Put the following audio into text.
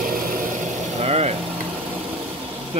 All right.